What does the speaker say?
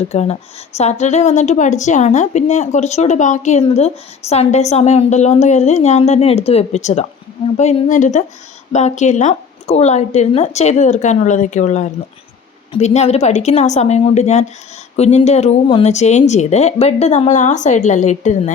തീർക്കുകയാണ്. സാറ്റർഡേ വന്നിട്ട് പഠിച്ചതാണ്. പിന്നെ കുറച്ചുകൂടെ ബാക്കി ഇരുന്നത് സൺഡേ സമയമുണ്ടല്ലോ എന്ന് കരുതി ഞാൻ തന്നെ എടുത്ത് വെപ്പിച്ചതാണ്. അപ്പോൾ ഇന്നിരുന്ന് ബാക്കിയെല്ലാം കൂളായിട്ടിരുന്ന് ചെയ്ത് തീർക്കാനുള്ളതൊക്കെ ഉള്ളായിരുന്നു. പിന്നെ അവർ പഠിക്കുന്ന ആ സമയം കൊണ്ട് ഞാൻ കുഞ്ഞിന്റെ റൂം ഒന്ന് ചേഞ്ച് ചെയ്ത്, ബെഡ് നമ്മൾ ആ സൈഡിലല്ലേ ഇട്ടിരുന്നത്.